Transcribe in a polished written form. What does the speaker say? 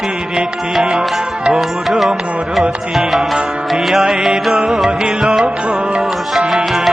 প্রীতি গৌর মূরতি হিয়ায় রহিল বসি।